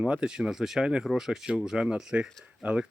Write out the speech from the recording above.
Чи на звичайних грошах, чи вже на цих.